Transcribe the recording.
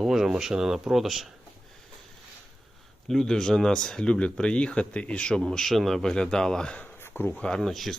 Гожа машина на продаж. Люди вже нас люблять приїхати і щоб машина виглядала вкруг гарно, чисто.